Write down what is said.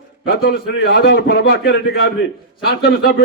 పెద్దలు శ్రీ ఆదాల ప్రభాకర్ రెడ్డి గారిని శాసనసభ్యులు.